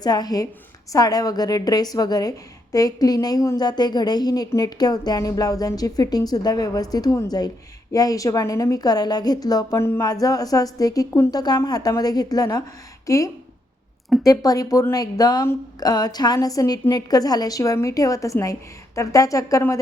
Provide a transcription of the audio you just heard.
आहे. साड्या वगैरे, ड्रेस वगैरे ते क्लीनही होऊन जाते, घडेही नीटनेटके होते आणि ब्लाउजांची फिटिंगसुद्धा व्यवस्थित होऊन जाईल. या हिशोबाने ना मी करायला घेतलं. पण माझं असं असते की कोणतं काम हातामध्ये घेतलं ना की ते परिपूर्ण एकदम छान असं नीटनेटकं झाल्याशिवाय मी ठेवतच नाही. तर त्या चक्करमध्ये.